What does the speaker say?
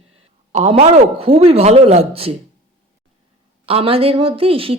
আমারও খুবই ভালো লাগছে। আমাদের মধ্যে।